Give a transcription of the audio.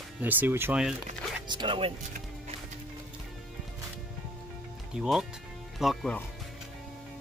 Let's see which one is gonna win. DeWalt, Rockwell.